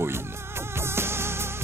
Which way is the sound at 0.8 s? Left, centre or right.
Right.